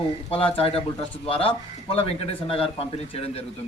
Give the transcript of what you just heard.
Uppala charitable trust ద్వారా ఉప్పల వెంకటేశ్వర గారు పంపిణీ చేయడం జరుగుతుంది.